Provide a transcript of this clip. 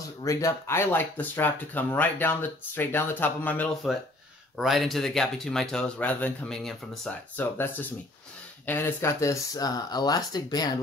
Rigged up, I like the strap to come right down straight down the top of my middle foot, right into the gap between my toes, rather than coming in from the side. So that's just me. And it's got this elastic band.